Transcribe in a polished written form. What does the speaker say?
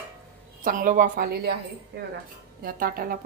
चांगलं वाफ आलेले आहे. हे बघा, या ताटाला.